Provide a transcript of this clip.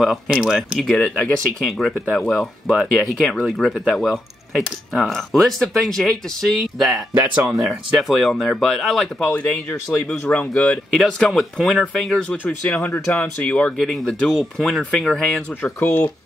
Well, anyway, you get it. I guess he can't grip it that well, but yeah, he can't really grip it that well. Hey, list of things you hate to see, that's on there. It's definitely on there, but I like the Paulie Dangerously. Moves around good. He does come with pointer fingers, which we've seen 100 times, so you are getting the dual pointer finger hands, which are cool.